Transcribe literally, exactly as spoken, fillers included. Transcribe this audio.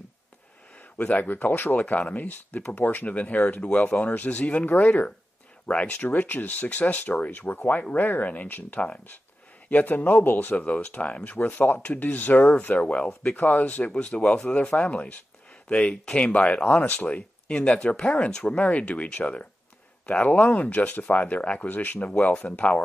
With agricultural economies, the proportion of inherited wealth owners is even greater. Rags to riches success stories were quite rare in ancient times. Yet the nobles of those times were thought to deserve their wealth because it was the wealth of their families. They came by it honestly in that their parents were married to each other. That alone justified their acquisition of wealth and power.